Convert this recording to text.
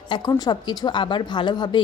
এখন সব কিছু আবার ভালোভাবে।